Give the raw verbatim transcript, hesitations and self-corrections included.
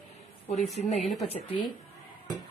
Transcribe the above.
ஒரு சின்ன இலுப்பச்சட்டி.